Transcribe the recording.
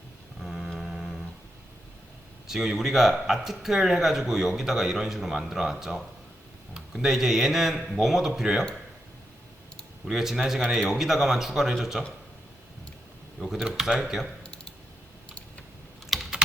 지금 우리가 article 해가지고 여기다가 이런 식으로 만들어놨죠. 근데 이제 얘는 뭐뭐도 필요해요? 우리가 지난 시간에 여기다가만 추가를 해줬죠. 이거 그대로 복사할게요.